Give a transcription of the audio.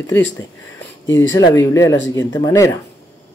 Triste. Y dice la Biblia de la siguiente manera.